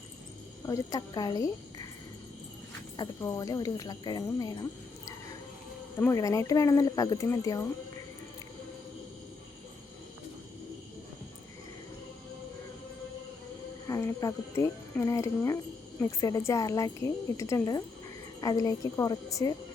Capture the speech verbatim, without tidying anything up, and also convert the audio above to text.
ഒരു തക്കാളി, അതുപോലെ ഒരു ഉരുളക്കിഴങ്ങും വേണം. ഇത് മുഴുവനായിട്ട് വേണമെന്നില്ല, പകുതി മതിയാവും. അങ്ങനെ പകുതി ഇങ്ങനെ അരിഞ്ഞ് മിക്സിയുടെ ജാറിലാക്കി ഇട്ടിട്ടുണ്ട്. അതിലേക്ക് കുറച്ച്.